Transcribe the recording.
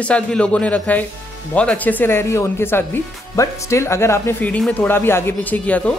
साथ भी लोगों ने रखा है, बहुत अच्छे से रह रही है उनके साथ भी, बट स्टिल अगर आपने फीडिंग में थोड़ा भी आगे पीछे किया तो।